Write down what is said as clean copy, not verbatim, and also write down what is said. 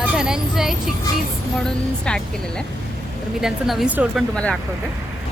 धनंजय चिक्कीज म्हणून स्टार्ट केलेलं आहे, तर मी त्यांचं नवीन स्टोअर पण तुम्हाला दाखवते.